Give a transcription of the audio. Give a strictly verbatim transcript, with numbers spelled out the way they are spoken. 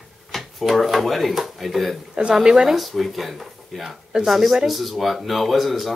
For a wedding I did. A zombie wedding? uh, Last weekend. Yeah. This A zombie wedding? is, This is what, no, it wasn't a zombie.